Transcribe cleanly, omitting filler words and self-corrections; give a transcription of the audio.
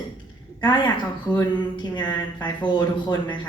ก็อยากขอบคุณทีมงานไฟโฟทุกคนนะคะ